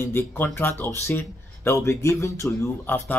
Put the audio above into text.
In the contract of sale that will be given to you after.